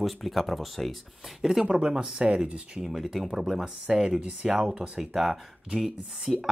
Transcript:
Vou explicar para vocês. Ele tem um problema sério de estima, ele tem um problema sério de se autoaceitar, de se